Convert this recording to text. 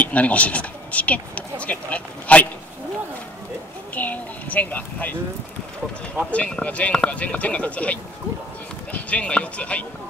何が欲しいですか？チケット。チケットね。はい。ジェンガ。ジェンガ。はい。ジェンガ、ジェンガ、ジェンガ、ジェンガ3つ。はい。ジェンガ4つ。はい。